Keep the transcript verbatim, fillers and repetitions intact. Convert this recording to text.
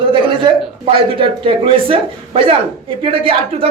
দেখেন এই যে পায়ে দুইটা ট্যাগ রয়েছে। ভাইজান, এই পেয়ারটা কি আরেকটু দাম?